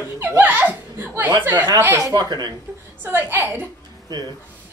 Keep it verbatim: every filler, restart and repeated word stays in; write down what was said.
What? Wait, so What the hap is Ed, fucking? So like Ed. Yeah.